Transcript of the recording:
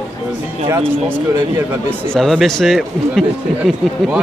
Vie 4, je pense que la vie elle va baisser. Ça va baisser. Bon,